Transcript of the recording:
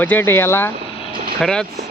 Budget याला खरंच.